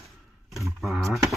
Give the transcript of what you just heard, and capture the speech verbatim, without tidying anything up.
Een paars.